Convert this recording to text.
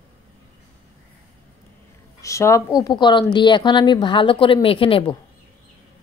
সব উপকরণ দিয়ে এখন আমি ভালো করে মেখে নেব।